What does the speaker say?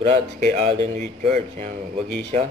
Congrats kay Alden Richards. Yan, wagi siya.